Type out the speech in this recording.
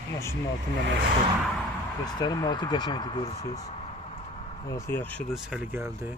Maşının altından mən sizə göstərim. Altı qəşəngdir, görürsünüz. Altı yaxşıdır, səliqəlidir.